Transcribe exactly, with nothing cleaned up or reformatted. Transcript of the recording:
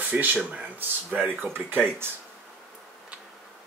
Fisherman's very complicated.